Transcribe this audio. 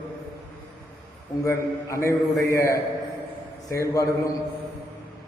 உங்கள் அனைவருடைய செயல்பாடுகளும்.